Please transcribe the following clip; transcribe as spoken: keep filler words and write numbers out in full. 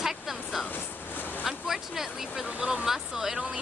Protect themselves. Unfortunately for the little mussel, it only